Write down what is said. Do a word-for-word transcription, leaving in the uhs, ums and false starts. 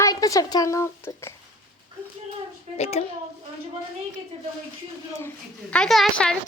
Arkadaşlar, bir tane daha attık. kırk liraymış. Bakın. Bedava aldım. Önce bana neyi getirdi ama iki yüz liralık getirdi. Arkadaşlar.